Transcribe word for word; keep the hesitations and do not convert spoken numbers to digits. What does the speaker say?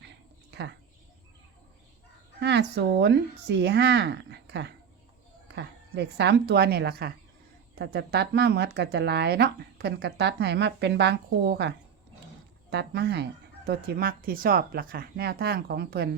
ค่ะ ห้าศูนย์สี่ห้าค่ะ ค่ะ เลขสามตัวนี่แหละค่ะ ถ้าจะตัดมาเมดก็จะหลายเนาะเพิ่นก็ตัดให้มาเป็นบางคู่ค่ะ ตัดมาให้ตัวที่มักที่ชอบล่ะค่ะ แนวทางของเพิ่น